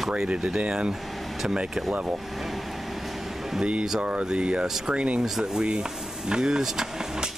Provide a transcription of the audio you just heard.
Graded it in to make it level. These are the screenings that we used.